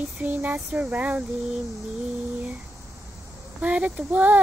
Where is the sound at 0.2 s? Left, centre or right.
Right.